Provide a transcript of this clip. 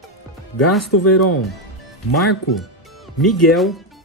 Gasto Veron, Marco, Miguel.